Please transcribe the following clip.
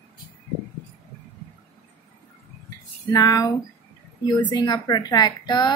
Now using a protractor,